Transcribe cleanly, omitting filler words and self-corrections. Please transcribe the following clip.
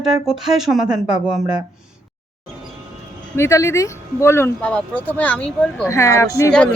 কোথায় সমাধান পাবো আমরা? মিতালিদি বলুন। বাবা, প্রথমে আমি বলবো। হ্যাঁ, আপনি বলুন।